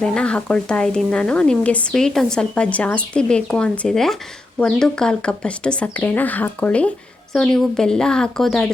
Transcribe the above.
ಹಾಕ್ಕೊಳ್ತಾ ಇದ್ದೀನಿ ನಾನು. ನಿಮಗೆ ಸ್ವೀಟ್ ಒಂದು ಸ್ವಲ್ಪ ಜಾಸ್ತಿ ಬೇಕು ಅನಿಸಿದರೆ 1.25 ಕಪ್ಪಷ್ಟು ಸಕ್ಕರೆನ ಹಾಕ್ಕೊಳ್ಳಿ. ಸೊ ನೀವು ಬೆಲ್ಲ ಹಾಕೋದಾದರೆ.